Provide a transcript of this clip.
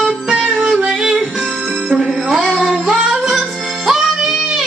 A better land where all marvels are.